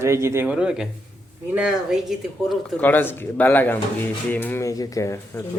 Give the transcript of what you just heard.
વહી ગઈ તે હોરું કે? વિના વહી ગઈ તે હોરું તો. કળશ બાલાગામ ગઈ હતી મમ્મી કે.